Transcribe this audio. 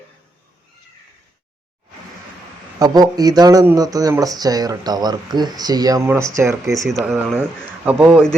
അപ്പോൾ ഇതാണ് ഇന്നത്തെ നമ്മുടെ സ്റ്റെയർ കേട്ടോ. വർക്ക് ചെയ്യാൻ പോണ സ്റ്റെയർ കേസ് ഇതാണ്. അപ്പോൾ ഇത്.